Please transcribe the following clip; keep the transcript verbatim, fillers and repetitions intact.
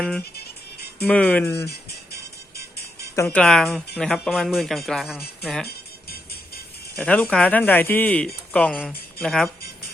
หมื่น กลางๆนะครับ ประมาณหมื่นกลางๆนะฮะ แต่ถ้าลูกค้าท่านใดที่กล่องนะครับ